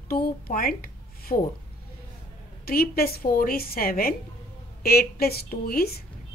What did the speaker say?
2.4. 3 plus 4 is 7, 8 plus 2 is